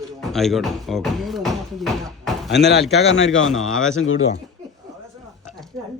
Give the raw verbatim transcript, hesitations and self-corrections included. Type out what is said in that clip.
ആയിക്കോട്ടെ, ഓക്കെ. അന്നേരം അൽക്കാ കാരണമായിരിക്കാവുന്നോ? ആവേശം കൂടുവാ.